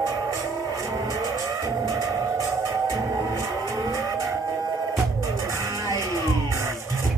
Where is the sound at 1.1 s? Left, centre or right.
Right.